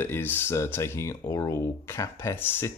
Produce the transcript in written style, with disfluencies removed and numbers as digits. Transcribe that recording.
Is taking oral capecitabine.